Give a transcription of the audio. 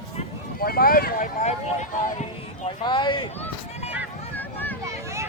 ปล่อยไปปล่อยไปปล่อยไปปล่อยไป